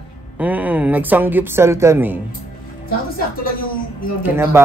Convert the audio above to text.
Nagsamgyupsal kami. Sakto-sakto lang yung in-order.